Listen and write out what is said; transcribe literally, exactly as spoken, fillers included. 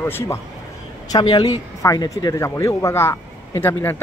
ရှိမှာ Champion League Final ဖြစ်တဲ့အတွက်ကြောင့်မို့လေဟိုဘက်က Inter Milan။